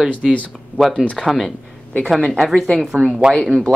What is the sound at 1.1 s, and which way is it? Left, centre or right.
Speech, centre.